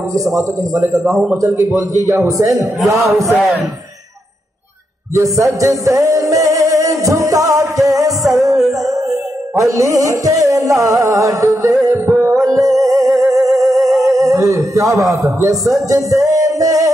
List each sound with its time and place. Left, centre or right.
0.1 s a man's voice: right
5.1 s a man's voice: right
5.6 s music: right
13.7 s music: centre
13.9 s music: right